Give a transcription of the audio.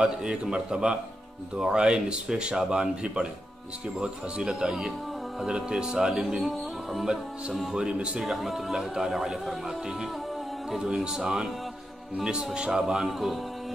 एक मर्तबा दुआए निस्फ़ शाबान भी पढ़ें, इसकी बहुत फजीलत आई है। हज़रत सालिम बिन मोहम्मद संभोरी मिस्री रहमतुल्लाह ताला अलैह फरमाते हैं कि जो इंसान निस्फ़ शाबान को